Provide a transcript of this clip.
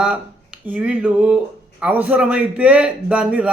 ఈ వీళ్ళు అవసరమైతే దాన్ని.